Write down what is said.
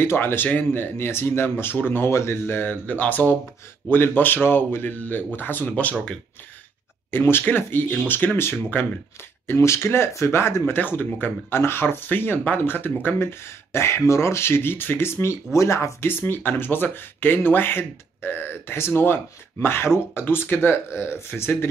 علشان النياسين ده مشهور ان هو للاعصاب وللبشره وتحسن البشرة وكده. المشكلة في إيه؟ المشكلة مش في المكمل، المشكلة في بعد ما تاخد المكمل. أنا حرفيا بعد ما خدت المكمل احمرار شديد في جسمي، ولع في جسمي، أنا مش بهزر، كأن واحد تحس ان هو محروق، ادوس كده في صدري.